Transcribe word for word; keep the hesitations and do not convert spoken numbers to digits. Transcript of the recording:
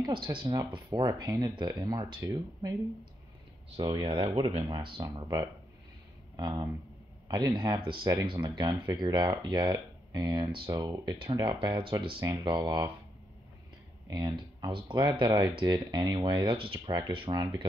I was testing it out before I painted the M R two, maybe? So yeah, that would have been last summer, but um, I didn't have the settings on the gun figured out yet, and so it turned out bad, so I just sanded it all off. And I was glad that I did anyway. That was just a practice run because